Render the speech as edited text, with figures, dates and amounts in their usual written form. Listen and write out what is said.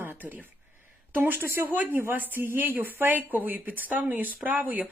Тому що сьогодні вас цією фейковою підставною справою.